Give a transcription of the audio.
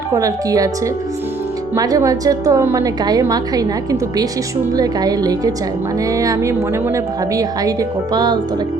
করার কি আছে? মাঝে মাঝে তো মানে গায়ে মাখাই না, কিন্তু বেশি শুনলে গায়ে লেগে যায়। মানে আমি মনে মনে ভাবি, হাই রে কপাল, তোরা।